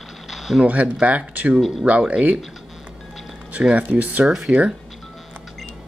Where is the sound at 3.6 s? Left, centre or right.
Right.